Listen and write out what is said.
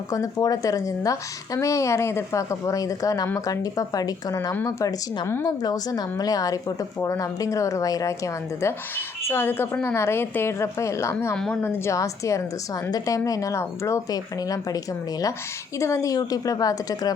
நமக்கு வந்து போட தெரிஞ்சிருந்தால் நம்ம ஏன் யாரையும் எதிர்பார்க்க போகிறோம்? இதுக்காக நம்ம கண்டிப்பாக படிக்கணும், நம்ம படித்து நம்ம ப்ளவுஸை நம்மளே ஆரி போட்டு போடணும் அப்படிங்கிற ஒரு வைராக்கியம் வந்தது. ஸோ அதுக்கப்புறம் நான் நிறைய தேடுறப்ப எல்லாமே அமௌண்ட் வந்து ஜாஸ்தியாக இருந்தது. ஸோ அந்த டைமில் என்னால் அவ்வளோ பே பண்ணிலாம் படிக்க முடியல. இது வந்து யூடியூப்பில் பார்த்துட்டு இருக்கிற.